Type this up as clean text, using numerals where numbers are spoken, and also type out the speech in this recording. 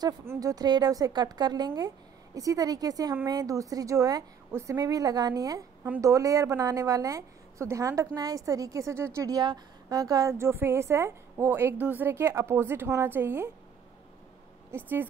जो थ्रेड है उसे कट कर लेंगे। इसी तरीके से हमें दूसरी जो है उसमें भी लगानी है। हम दो लेयर बनाने वाले हैं, तो ध्यान रखना है इस तरीके से जो चिड़िया का जो फेस है वो एक दूसरे के अपोजिट होना चाहिए। इस चीज़।